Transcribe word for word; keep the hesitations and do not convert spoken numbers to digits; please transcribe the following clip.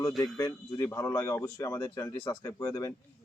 দেখবেন, যদি ভালো লাগে অবশ্যই আমাদের চ্যানেলটি সাবস্ক্রাইব করে দেবেন।